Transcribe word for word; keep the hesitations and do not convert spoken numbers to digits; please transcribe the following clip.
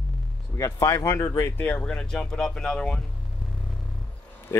So we got five hundred right there. We're gonna jump it up another one.